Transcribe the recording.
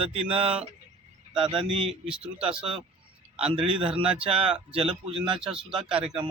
पद्धतीनं दादांनी विस्तृत असं आंधळी धरणाच्या जलपूजनाच्या सुद्धा कार्यक्रम.